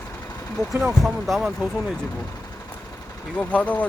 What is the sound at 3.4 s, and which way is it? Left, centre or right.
Speech, centre.